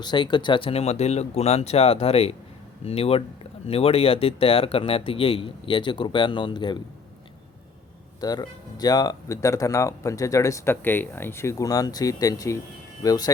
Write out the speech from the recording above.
व्यावसायिक चाचणीमधील गुणांच्या आधारे निवड यादी तयार करण्यात येईल, याची कृपया नोंद घ्यावी. तर ज्या विद्यार्थ्यांना 45% 80 गुणांची त्यांची व्यावसायिक.